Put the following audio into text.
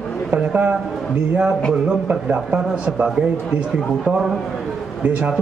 Ternyata dia belum terdaftar sebagai distributor D1.